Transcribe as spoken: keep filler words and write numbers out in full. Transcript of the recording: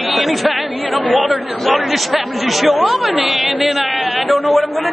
Anytime, you know, Walter, Walter just happens to show up, and, and then I, I don't know what I'm going to